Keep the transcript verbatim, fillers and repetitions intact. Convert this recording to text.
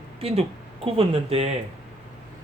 핀도 굽었는데.